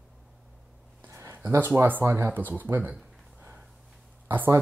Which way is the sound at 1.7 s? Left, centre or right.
Right.